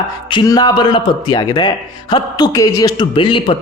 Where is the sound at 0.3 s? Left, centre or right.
Centre.